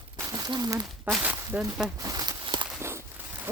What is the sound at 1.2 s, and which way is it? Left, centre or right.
Speech, right.